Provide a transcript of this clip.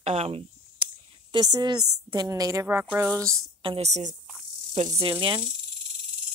This is the native Rockrose, and this is Brazilian.